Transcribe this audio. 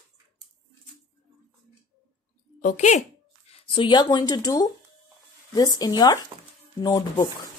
Okay, so you are going to do this in your notebook.